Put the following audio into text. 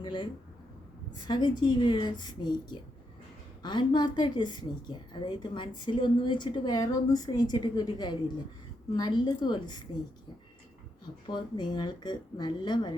നിങ്ങൾ സഹജീവികളെ സ്നേഹിക്കുക, ആത്മാർത്ഥമായിട്ട് സ്നേഹിക്കുക. അതായത് മനസ്സിലൊന്ന് വെച്ചിട്ട് വേറെ ഒന്നും സ്നേഹിച്ചിട്ട് ഒരു കാര്യമില്ല. നല്ലതുപോലെ സ്നേഹിക്കുക. അപ്പോൾ നിങ്ങൾക്ക് നല്ല മരണം.